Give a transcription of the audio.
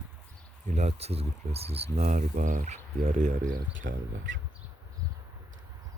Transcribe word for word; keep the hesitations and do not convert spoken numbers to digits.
İlaçsız gübresiz nar var, yarı yarıya kar var.